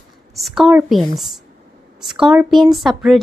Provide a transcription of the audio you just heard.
Scorpions. Scorpions are